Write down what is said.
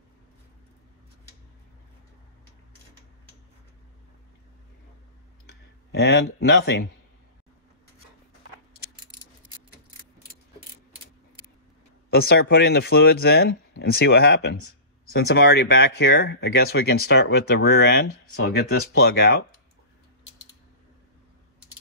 And nothing. Let's start putting the fluids in and see what happens. Since I'm already back here, I guess we can start with the rear end. So I'll get this plug out.